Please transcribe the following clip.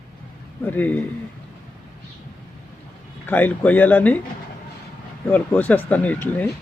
మరి కాయలు కొయ్యాలని ఇవాళ కోసేస్తాను వీటిని.